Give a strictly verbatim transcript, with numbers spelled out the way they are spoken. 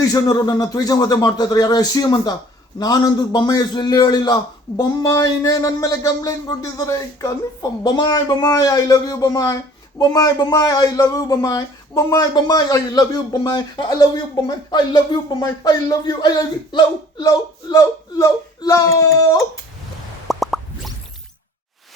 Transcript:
ಜನರು ನನ್ನ ತ್ವೇಷವತೆ ಮಾಡ್ತಾ ಇದ್ದಾರೆ, ಯಾರೋ S C M ಅಂತ. ನಾನಂತೂ ಬೊಮ್ಮಾಯಿ ಹೆಸರು ಎಲ್ಲೂ ಹೇಳಿಲ್ಲ. ಬೊಮ್ಮಾಯಿನೇ ನನ್ನ ಮೇಲೆ ಕಂಪ್ಲೇಂಟ್ ಕೊಟ್ಟಿದ್ದಾರೆ. Confirm. Bommai, Bommai, I love you Bommai. Bommai, Bommai, I love you Bommai. Bommai, Bommai, I love you Bommai. I love you Bommai. I love you Bommai. I love you, I love you, love, love, love, love, love.